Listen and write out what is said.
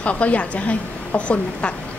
เขาก็อยากจะให้เอาคนมาตัด